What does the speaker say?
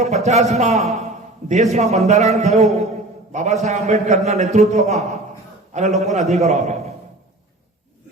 50માં દેશમાં બંધારણ થયું બાબા સાહેબ આંબેડકરના નેતૃત્વમાં અને લોકોના અધિકારો આપ્યા.